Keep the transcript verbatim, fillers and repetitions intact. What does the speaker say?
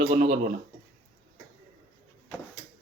গণ্য করবো না।